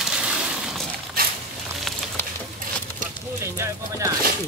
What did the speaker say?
Aku indak ko banyak.